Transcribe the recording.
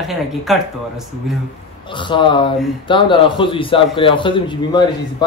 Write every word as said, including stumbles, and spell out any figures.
اخره کې کټ ته ورسولو. ښه، تا هم دغه ښځو حساب کړی او ښځې هم چې بیمارې شي.